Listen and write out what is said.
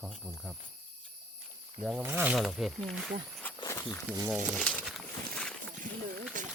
ของปุ่นครับ เหลืองงามๆเนาะน้องเพชร แม่นจ้ะ ที่กินไงเลย เลยจ้ะ